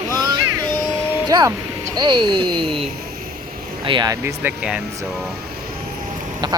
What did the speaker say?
Jump! Hey! Ayan, this is the Kenzo. Naka